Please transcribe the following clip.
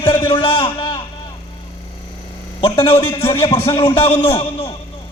ഇത്തരത്തിലുള്ള ഒട്ടനവധി ചെറിയ പ്രശ്നങ്ങൾ ഉണ്ടാകുന്നു.